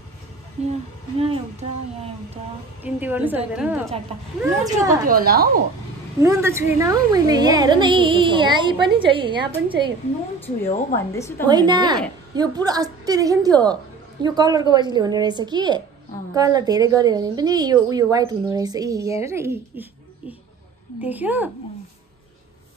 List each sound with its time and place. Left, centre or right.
1.2 s a woman's voice: centre
2.8 s a woman's voice: centre
5.0 s a woman's voice: right
6.1 s a woman's voice: centre
11.0 s a woman's voice: centre
11.4 s a woman's voice: centre
21.0 s a woman's voice: centre